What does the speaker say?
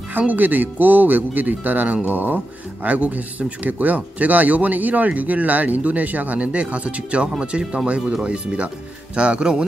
한국에도 있고 외국에도 있다라는 거 알고 계셨으면 좋겠고요. 제가 요번에 1월 6일 날 인도네시아 가는데 가서 직접 한번 채집도 한번 해보도록 하겠습니다. 자, 그럼 오늘.